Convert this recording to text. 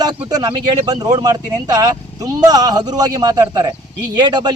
ಹಾಕ್ಬಿಟ್ಟು ನಮಗೆ ಹೇಳಿ ಬಂದು ರೋಡ್ ಮಾಡ್ತೀನಿ ಅಂತ ತುಂಬಾ ಹಗುರವಾಗಿ ಮಾತಾಡ್ತಾರೆ. ಈ AW.